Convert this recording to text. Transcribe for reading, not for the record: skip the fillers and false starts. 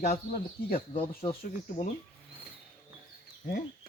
গাছগুলো কি গাছ দর্শক একটু বলুন। হ্যাঁ।